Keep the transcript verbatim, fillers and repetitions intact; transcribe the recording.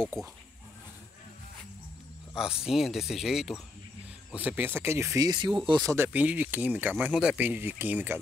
Assim, desse jeito, você pensa que é difícil ou só depende de química, mas não depende de química.